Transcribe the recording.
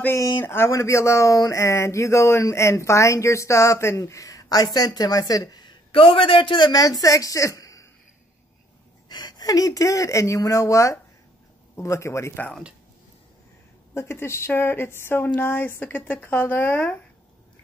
I want to be alone, and you go and find your stuff. And I sent him, I said, go over there to the men's section. And he did. And you know what? Look at what he found. Look at this shirt. It's so nice. Look at the color.